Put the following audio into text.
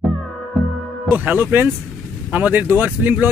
Hello friends, আমাদের দুয়ার্স film.